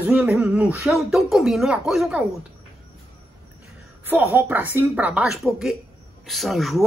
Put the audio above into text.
Unhas mesmo no chão, então combina uma coisa com a outra. Forró pra cima e pra baixo, porque São João.